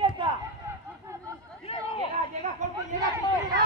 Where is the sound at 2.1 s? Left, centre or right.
Right.